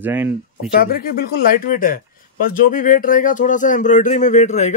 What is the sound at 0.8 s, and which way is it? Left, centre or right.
Speech, left.